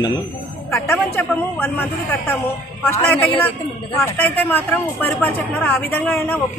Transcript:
కట్టమని చెప్పము, 1 మంత్ కట్టాము. ఫస్ట్ అయితే మాత్రం 30 రూపాయలు చెప్పినారు. ఆ విధంగా అయినా.